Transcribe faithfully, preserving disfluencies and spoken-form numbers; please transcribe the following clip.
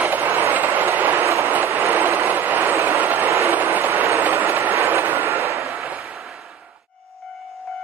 (no speech)